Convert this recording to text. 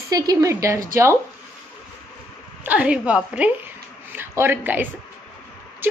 जिससे कि मैं डर जाऊं। अरे बाप रे। और गाइस।